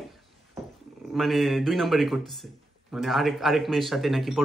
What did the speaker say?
মানে দুই নাম্বারই করতেছে, মানে আরেক মেয়ের সাথে নাকি।